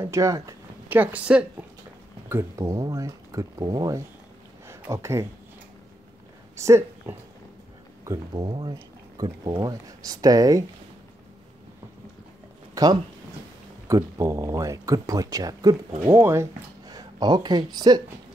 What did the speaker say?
Jack. Jack, sit. Good boy. Good boy. Okay. Sit. Good boy. Good boy. Stay. Come. Good boy. Good boy, Jack. Good boy. Okay, sit.